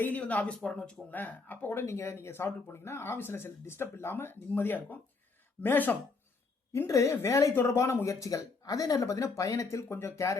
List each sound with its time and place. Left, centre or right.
0.0 s speech: left
1.1 s speech: left
1.8 s speech: left
6.8 s speech: left
9.6 s speech: left